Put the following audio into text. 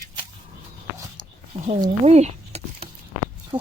โอ้โห